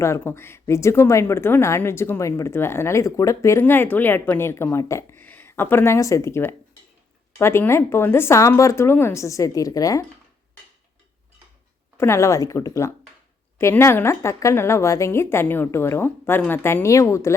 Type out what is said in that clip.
இருக்கும். வெஜ்ஜுக்கும் பயன்படுத்துவேன், நான்வெஜ்ஜுக்கும் பயன்படுத்துவேன். அதனால் இது கூட பெருங்காயத்தூள் ஆட் பண்ணியிருக்க மாட்டேன், அப்புறம் தாங்க சேர்த்திக்குவேன். பார்த்திங்கன்னா இப்போ வந்து சாம்பார் தூளும் கொஞ்சம் சேர்த்திருக்கிறேன். இப்போ நல்லா வதக்கி விட்டுக்கலாம். இப்போ என்ன ஆகுனா தக்காளி நல்லா வதங்கி தண்ணி விட்டு வரும். பாருங்க, நான் தண்ணியே ஊற்றலை.